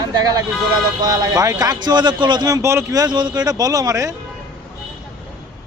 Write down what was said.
দেখা লাগবে, যোগাযোগ করা লাগে। ভাই, কাক যোগাযোগ করবো? তুমি বলো কিভাবে যোগাযোগ করবো, এটা বলো আমারে।